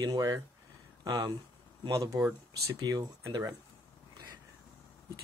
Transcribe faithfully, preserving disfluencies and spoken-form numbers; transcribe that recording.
Alienware um, motherboard, C P U, and the RAM. You can